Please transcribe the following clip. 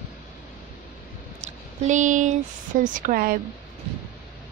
Please subscribe.